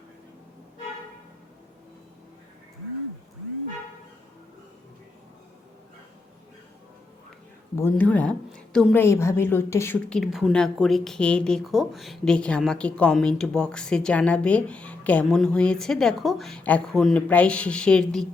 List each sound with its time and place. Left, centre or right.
7.8 s a woman's voice: centre